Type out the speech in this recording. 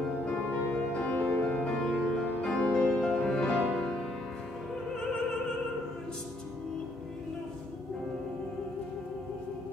Kennst du in Ruhe?